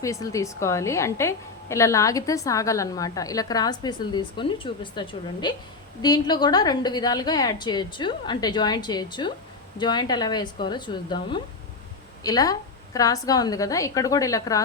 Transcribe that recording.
పీసులు తీసుకోవాలి. అంటే ఇలా లాగితే సాగాలన్నమాట. ఇలా క్రాస్ పీసులు తీసుకొని చూపిస్తా చూడండి. దీంట్లో కూడా రెండు విధాలుగా యాడ్ చేయొచ్చు, అంటే జాయింట్ చేయొచ్చు. జాయింట్ ఎలా వేసుకోవాలో చూద్దాము. ఇలా క్రాస్గా ఉంది కదా, ఇక్కడ కూడా ఇలా క్రాస్.